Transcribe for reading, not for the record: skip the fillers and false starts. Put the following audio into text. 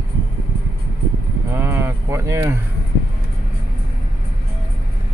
Ha, kuatnya.